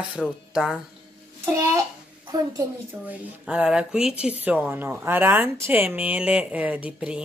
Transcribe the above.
Frutta. Tre contenitori. Allora, qui ci sono arance e mele di prima.